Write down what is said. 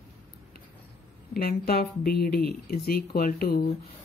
Length of BD is equal to